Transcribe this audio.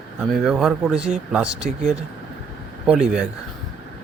আমি ব্যবহার করেছি প্লাস্টিকের পলিব্যাগ।